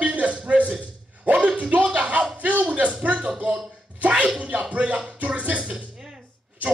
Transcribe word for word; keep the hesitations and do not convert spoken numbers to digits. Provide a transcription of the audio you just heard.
Being express it. Only to those that have filled with the Spirit of God, fight with their prayer to resist it. Yes. So.